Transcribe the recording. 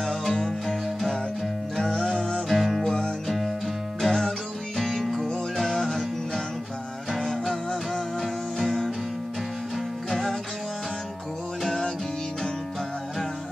At ng buwan, gagawin ko lahat ng paraan. Gagawan ko lagi ng paraan.